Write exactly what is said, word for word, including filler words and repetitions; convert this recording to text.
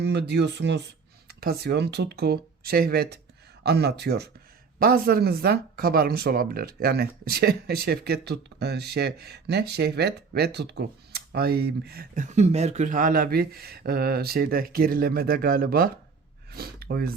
Mı diyorsunuz? Pasyon, tutku, şehvet anlatıyor. Bazılarınız da kabarmış olabilir. Yani şey, şefket, tut, şey, ne? Şehvet ve tutku. Ay, Merkür hala bir e, şeyde, gerilemede galiba. O yüzden.